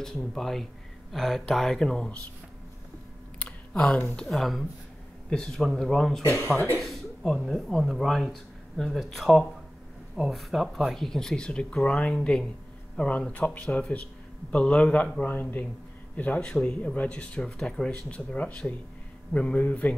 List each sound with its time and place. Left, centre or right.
0.0 s speech: centre
3.3 s a sound: centre
4.2 s speech: centre
6.2 s speech: left
6.8 s speech: centre; by 17.4 s left
17.4 s speech: centre
18.1 s speech: centre